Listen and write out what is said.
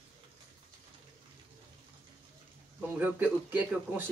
Vamos ver o que que eu consigo.